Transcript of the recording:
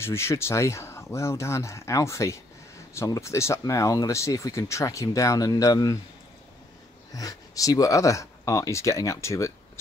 We should say, well done, Alfie. So I'm going to put this up now. I'm going to see if we can track him down and see what other art he's getting up to. But